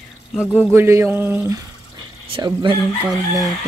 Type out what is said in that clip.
Magugulo yung submarine pond natin.